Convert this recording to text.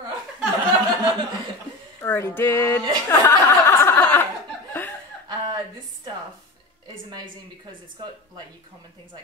Already did. This stuff is amazing because it's got like your common things like